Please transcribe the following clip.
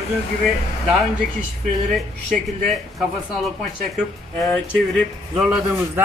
Gördüğünüz gibi daha önceki şifreleri şu şekilde kafasına lokma çakıp çevirip zorladığımızda.